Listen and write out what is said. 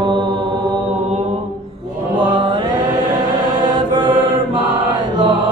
Whatever my